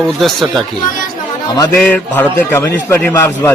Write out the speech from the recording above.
উদ্দেশ্যটা কি? আমাদের ভারতের কমিউনিস্ট পার্টি মার্ক্সবাদী।